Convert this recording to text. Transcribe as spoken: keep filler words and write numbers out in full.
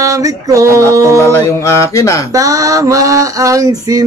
Ko. Natulala yung akin ah. Tama ang sinabi.